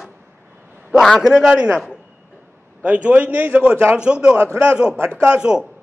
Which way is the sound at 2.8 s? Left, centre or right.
Right.